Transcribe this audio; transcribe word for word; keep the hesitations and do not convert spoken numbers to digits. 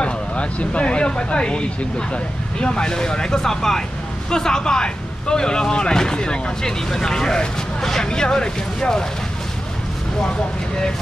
好了，来先帮我按拨一千个赞。你要买了哟，来个三百，个三百都有了吼，来谢谢，来感谢你们啊！我咸鱼仔好来，咸鱼仔来。哇哇！